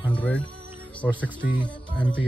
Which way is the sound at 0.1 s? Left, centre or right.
Centre.